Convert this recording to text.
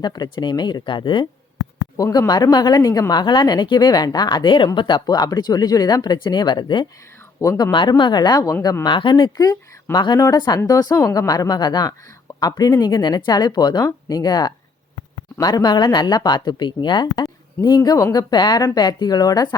பிரச்சனையுமே இருக்காது. உங்கள் மருமகளை நீங்கள் மகளாக நினைக்கவே வேண்டாம், அதே ரொம்ப தப்பு. அப்படி சொல்லி சொல்லி தான் பிரச்சனையே வருது. உங்கள் மருமகளை உங்கள் மகனுக்கு மகனோட சந்தோஷம் உங்கள் மருமக தான் அப்படின்னு நீங்கள் நினச்சாலே போதும். நீங்கள் மருமகளை நல்லா பார்த்துப்பீங்க. நீங்கள் உங்கள் பேரன் பேத்திகளோட.